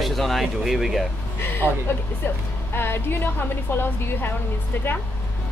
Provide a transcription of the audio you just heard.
Pressure's on Angel. Here we go. Okay. Okay, so do you know how many followers do you have on Instagram?